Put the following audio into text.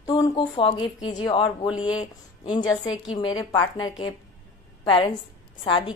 तो उनको फॉरगिव कीजिए और बोलिए एंजल से कि मेरे पार्टनर के पेरेंट्स शादी।